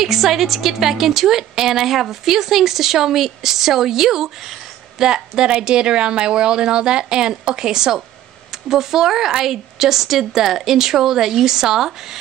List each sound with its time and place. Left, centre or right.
0.0 s a woman's voice: centre